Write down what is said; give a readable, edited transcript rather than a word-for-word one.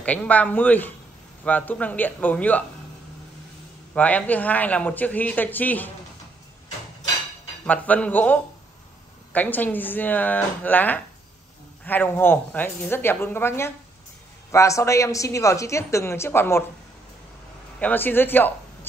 Cánh 30 và túp năng điện bầu nhựa. Và em thứ hai là một chiếc Hitachi, mặt vân gỗ, cánh xanh lá, hai đồng hồ. Đấy, nhìn rất đẹp luôn các bác nhé. Và sau đây em xin đi vào chi tiết từng chiếc quạt một. Em xin giới thiệu.